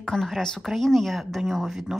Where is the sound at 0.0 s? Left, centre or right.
Centre.